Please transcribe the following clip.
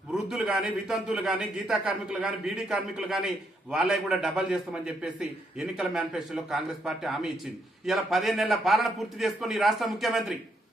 వృద్ధులు కానీ, వితంతులు కానీ, గీతా కార్మికులు కానీ, బీడీ కార్మికులు కానీ వాళ్ళే కూడా డబల్ చేస్తామని చెప్పేసి ఎన్నికల మేనిఫెస్టోలో కాంగ్రెస్ పార్టీ హామీ ఇచ్చింది. ఇలా 15 నెలల పాలన పూర్తి చేసుకుని ఈ రాష్ట్ర ముఖ్యమంత్రి.